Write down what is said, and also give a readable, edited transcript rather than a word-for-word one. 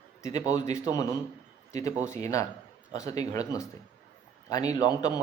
तिथे पाऊस दिसतो म्हणून तिथे पाऊस येणार असं ते घडत नसते. आणि लाँग टर्म.